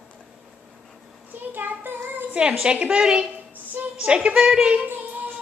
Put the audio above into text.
Sam, shake your booty. Shake your booty.